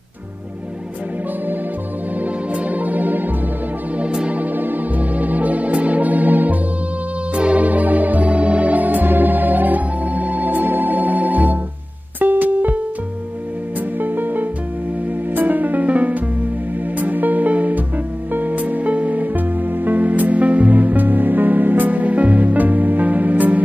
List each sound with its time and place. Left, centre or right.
2.2 s music: right
4.0 s music: centre
4.3 s music: right